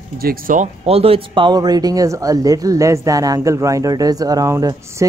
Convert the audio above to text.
Jigsaw. Although its power rating is a little less than angle grinder, it is around 6.